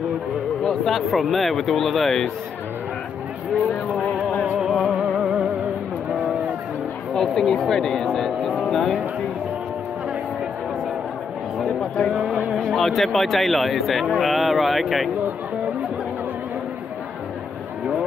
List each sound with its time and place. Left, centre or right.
0.7 s speech: centre
4.8 s music: centre
6.1 s a sound: centre
7.2 s speech: centre
12.1 s a sound: centre
12.6 s speech: centre